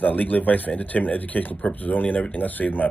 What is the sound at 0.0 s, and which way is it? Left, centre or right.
Speech, left.